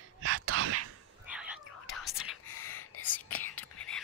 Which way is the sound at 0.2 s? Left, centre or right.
Right.